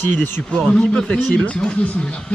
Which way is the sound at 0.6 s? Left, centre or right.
Left.